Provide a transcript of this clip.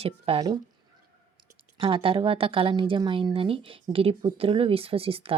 చెప్పాడు. ఆ తర్వాత కల నిజం అయిందని గిరిపుత్రులు విశ్వసిస్తారు.